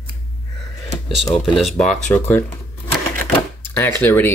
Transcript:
Just open this box real quick. I actually already